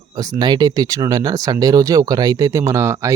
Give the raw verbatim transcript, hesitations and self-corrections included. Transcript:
Night అయితే ఇచ్చినుండన్న. Sunday రోజే ఒక రైతు అయితే మన.